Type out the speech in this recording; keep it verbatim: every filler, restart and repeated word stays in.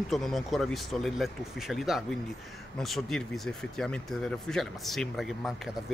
Non ho ancora visto le letto ufficialità, quindi non so dirvi se effettivamente è ufficiale, ma sembra che manca davvero.